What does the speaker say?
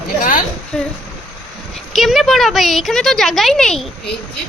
এবার কেমনে পড়াবে? এখানে তো জায়গাই নেই। এই যে।